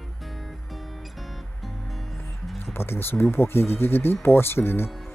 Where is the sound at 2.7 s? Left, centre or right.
Left.